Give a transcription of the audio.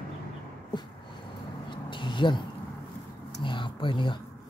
Dian, ini apa ini ya?